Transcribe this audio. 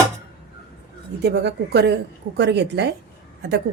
इथे बघा कुकर घेतला आहे. आता.